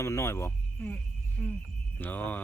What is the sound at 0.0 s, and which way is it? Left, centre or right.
Speech, centre.